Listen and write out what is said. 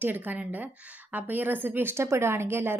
എടുക്കാനുണ്ട്. അപ്പോൾ ഈ റെസിപ്പി ഇഷ്ടപ്പെടുകയാണെങ്കിൽ എല്ലാവരും